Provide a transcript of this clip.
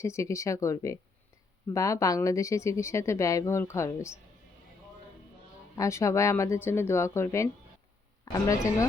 চিকিৎসা করবে, বা বাংলাদেশে চিকিৎসা তো ব্যয়বহুল খরচ। আর সবাই আমাদের জন্য দোয়া করবেন, আমরা যেন।